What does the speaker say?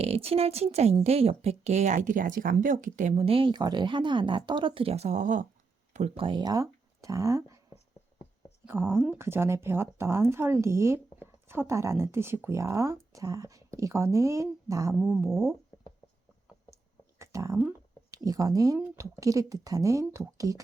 친할 친자인데 옆에 게 아이들이 아직 안 배웠기 때문에 이거를 하나하나 떨어뜨려서 볼 거예요. 자, 이건 그 전에 배웠던 설립, 서다라는 뜻이고요. 자, 이거는 나무목, 그 다음 이거는 도끼를 뜻하는 도끼.